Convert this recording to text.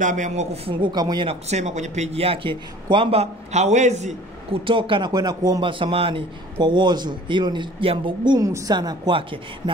Ameamua kufunguka mwenyewe na kusema kwenye peji yake kwamba hawezi kutoka na kwenda kuomba samani kwa Whozu. Hilo ni jambo gumu sana kwake na